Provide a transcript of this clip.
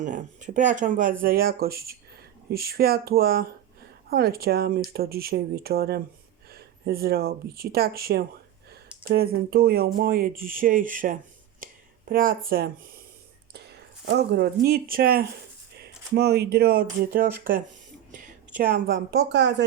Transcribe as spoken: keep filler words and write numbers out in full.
Przepraszam Was za jakość światła, ale chciałam już to dzisiaj wieczorem zrobić. I tak się prezentują moje dzisiejsze prace ogrodnicze. Moi drodzy, troszkę chciałam Wam pokazać.